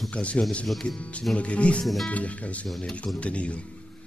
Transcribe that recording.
Sus canciones, sino lo que dicen aquellas canciones, el contenido.